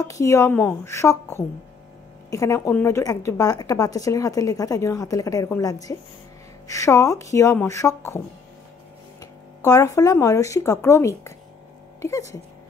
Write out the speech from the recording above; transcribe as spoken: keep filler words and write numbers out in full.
ক্ষিয় ম সক্ষম। এখানে অন্য একজন একটা বাচ্চা ছেলের হাতে লেখা, তাই জন্য হাতে লেখাটা এরকম লাগছে। স ক্ষিয় ম সক্ষম। করফলা মরসি ক ক্রমিক, ঠিক আছে।